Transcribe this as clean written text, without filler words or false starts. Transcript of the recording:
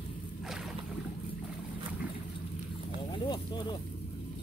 ออกมาดู โซ่ดู